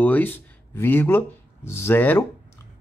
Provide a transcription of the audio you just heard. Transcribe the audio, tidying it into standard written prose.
2,0.